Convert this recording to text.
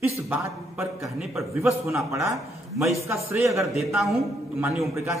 इस बात पर कहने पर विवश होना पड़ा। मैं इसका श्रेय अगर देता हूं तो माननीय ओम प्रकाश।